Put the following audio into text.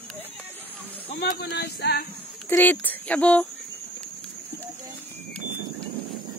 Kuma ku no sta? Diritu, i abo?